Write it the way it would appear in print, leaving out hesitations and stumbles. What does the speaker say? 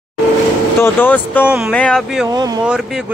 तो दोस्तों मैं अभी हूँ मोरबी।